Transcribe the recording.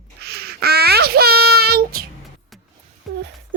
Hi friends.